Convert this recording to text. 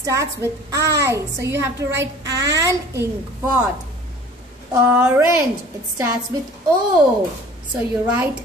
Starts with I. So you have to write an ink pot. Orange. It starts with O. So you write